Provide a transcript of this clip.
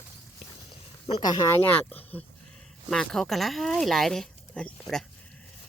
มันก็หายาก หมากเขาก็หลายหลายเด้ เพิ่นพู้นน่ะ